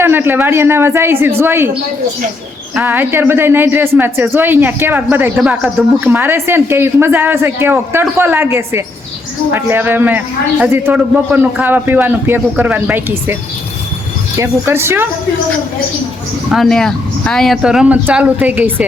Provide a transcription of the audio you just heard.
ને એટલે વાડીએ નાવા જાય છે જોઈ. હા, અત્યારે બધા નાઈટ ડ્રેસમાં જ છે. જોઈ અહીંયા કેવાક બધા ધબાકા ધબુક મારે છે ને કેવી મજા આવે છે, કેવો તડકો લાગે છે. એટલે હવે અમે હજી થોડુંક બપોરનું ખાવા પીવાનું ભેગું કરવાનું બાકી છે, ભેગું કરશું. અને અહીંયા તો રમત ચાલુ થઈ ગઈ છે.